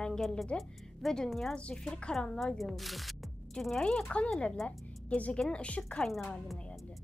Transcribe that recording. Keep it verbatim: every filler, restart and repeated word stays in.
Engelledi ve dünya zifiri karanlığa gömüldü. Dünyayı yakan alevler gezegenin ışık kaynağı haline geldi.